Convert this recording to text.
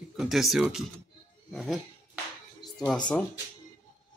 O que aconteceu aqui? Tá vendo? Situação.